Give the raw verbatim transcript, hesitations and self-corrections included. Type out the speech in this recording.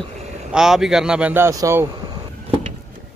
آپ ہی کرنا پیندا۔ سو۔